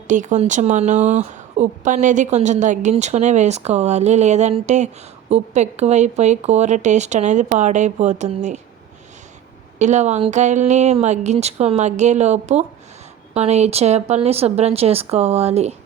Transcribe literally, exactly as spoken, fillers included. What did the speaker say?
కొంచెం మనం ఉప్పు అనేది కొంచెం తగ్గించుకునే వేసుకోవాలి, లేదంటే ఉప్పు ఎక్కువైపోయి కూర టేస్ట్ అనేది పాడైపోతుంది. ఇలా వంకాయల్ని మగ్గించుకో మగ్గేలోపు మనం ఈ చేపల్ని శుభ్రం చేసుకోవాలి.